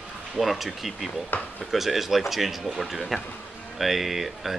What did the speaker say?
One or two key people, because it is life-changing what we're doing. Yeah. And